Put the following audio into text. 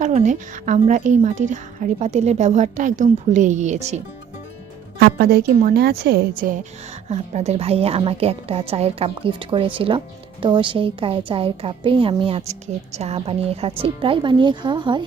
কারণে আমরা এই মাটির হাঁড়ি পাতিলের ব্যবহারটা একদম ভুলেই গিয়েছি। আপনাদের কি মনে আছে যে আপনাদের ভাইয়া আমাকে একটা চায়ের কাপ গিফট করেছিল? তো সেই চায়ের কাপেই আমি আজকে চা বানিয়ে খাচ্ছি। প্রায় বানিয়ে খাওয়া হয়।